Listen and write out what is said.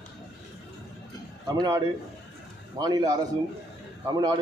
தமிழ்நாடு மாநில அரசும் தமிழ்நாடு.